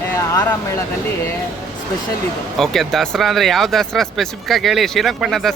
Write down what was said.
ಆರಾ ಮೇಳದಲ್ಲಿ ಸ್ಪೆಷಲ್ ಇದು. ಓಕೆ, ದಸರಾ ಅಂದ್ರೆ ಯಾವ ದಸರಾ ಸ್ಪೆಸಿಫಿಕ್ ಆಗಿ ಹೇಳಿ. ಶ್ರೀರಂಗಪಟ್ಟಣ.